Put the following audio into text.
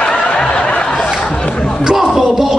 Cross ball.